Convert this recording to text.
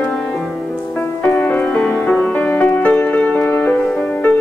(no speech)